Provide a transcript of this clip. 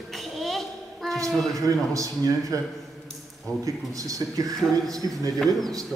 Což jsme zažili na Hosíně, že holky, kluci se těšili vždycky v neděli do kostela.